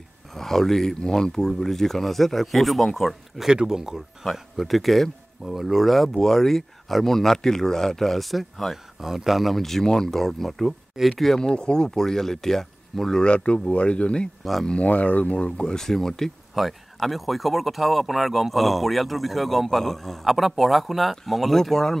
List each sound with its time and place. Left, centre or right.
0.3 s speech: centre
3.4 s speech: centre
13.2 s speech: left
14.4 s speech: centre
14.7 s speech: left
15.3 s speech: centre